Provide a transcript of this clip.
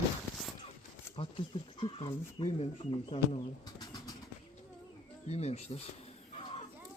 Patatesler küçük kalmış, büyümemiş, niyeyse anlamadım. Büyümemişler.